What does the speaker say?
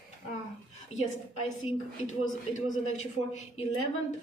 Yes, I think it was a lecture for 11th.